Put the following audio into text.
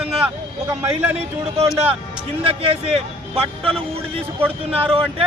ఒక మహిళని చూడకుండా కిందకేసి బట్టలు ఊడితీసి కొడుతున్నారు అంటే.